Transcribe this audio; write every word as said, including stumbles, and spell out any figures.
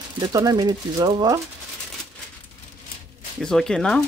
The twenty minutes is over. It's okay now.